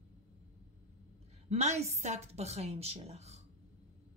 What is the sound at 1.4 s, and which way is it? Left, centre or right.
Speech, right.